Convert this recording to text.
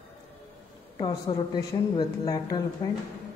Torso rotation with lateral bend.